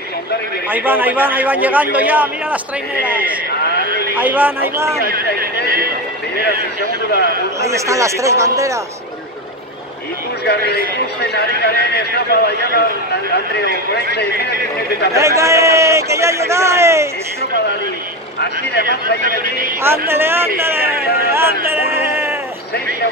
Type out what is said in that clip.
Ahí van, ahí van, ahí van llegando ya, mira las traineras. Ahí van, ahí van. Ahí están las tres banderas. Ikusgarri ikusten ari garen estropada jaun andreok, oraintxe ¡Venga, que ya llegáis! Estropadari hasiera eman zaionetik. ¡Ándele, ándele, ándele!